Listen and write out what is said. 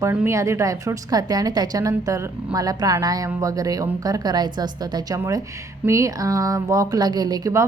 पण मी आधी ड्रायफ्रूट्स खाते आणि त्याच्यानंतर मला प्राणायाम वगैरे ओंकार करायचं असतं. त्याच्यामुळे मी वॉकला गेले किंवा.